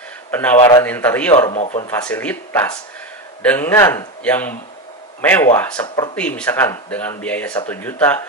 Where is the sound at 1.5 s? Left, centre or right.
Left.